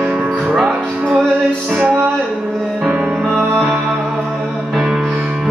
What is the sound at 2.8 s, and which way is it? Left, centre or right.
Music, centre.